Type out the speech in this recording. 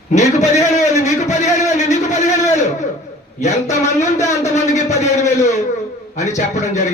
నీకు 15,000, నీకు 15,000, నీకు 15,000, ఎంతమంది ఉంటే అంతమందికి 15,000 అని చెప్పడం జరిగింది.